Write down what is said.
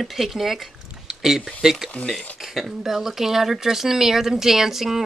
A picnic. A picnic. And Belle looking at her dress in the mirror, them dancing.